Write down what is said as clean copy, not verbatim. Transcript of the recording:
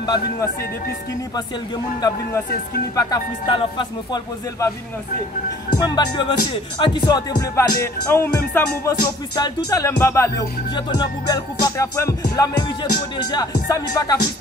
M pa vin ranse, depi Skinny panse l gen moun k ap vin ranse, Skinny pa ka freestyle anfas mwen, fò l poze l pa vin ranse. Mwen m pa t dwe ranse, a kisa w te vle pale? An ou menm sa m ou panse w freestyle, toutalè m pa bale w. Jete w nan poubèl kou fatra frè m, lameri jete w deja. Samy pa ka freestyle.